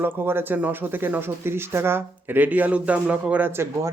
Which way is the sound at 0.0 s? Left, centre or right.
Right.